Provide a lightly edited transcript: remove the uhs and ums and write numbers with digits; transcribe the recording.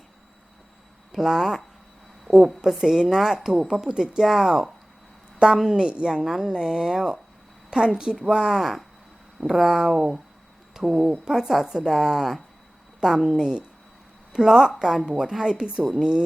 พระ อุปเสนะถูกพระพุทธเจ้า ตำหนิอย่างนั้นแล้ว ท่านคิดว่า เรา ถูกพระศาสดา ตำหนิ เพราะการบวชให้ภิกษุนี้